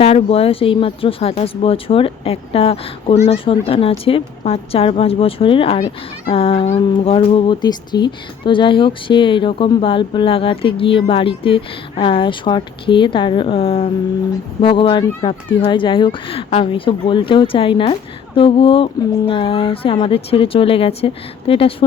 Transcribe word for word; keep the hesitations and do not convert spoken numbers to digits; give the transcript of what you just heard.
তার বয়স এইমাত্র সাতাশ বছর, একটা কন্যা সন্তান আছে পাঁচ চার পাঁচ বছরের, আর গর্ভবতী স্ত্রী। তো যাই হোক, সে এরকম বাল্ব লাগাতে গিয়ে বাড়িতে শর্ট খেয়ে তার ভগবান প্রাপ্তি হয়। যাই হোক, আমি এসব বলতেও চাই না, তবুও সে আমাদের ছেড়ে চলে গেছে। তো এটা।